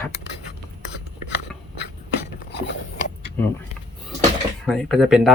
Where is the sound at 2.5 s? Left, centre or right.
Left.